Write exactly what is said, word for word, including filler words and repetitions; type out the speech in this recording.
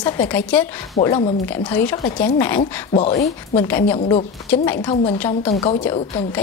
Sách về cái chết mỗi lần mà mình cảm thấy rất là chán nản, bởi mình cảm nhận được chính bản thân mình trong từng câu chữ, từng cái.